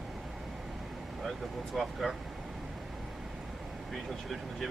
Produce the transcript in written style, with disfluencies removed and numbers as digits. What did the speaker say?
Tak, do Włocławka. 50-79.